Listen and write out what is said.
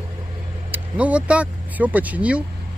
Ну вот так, все починил.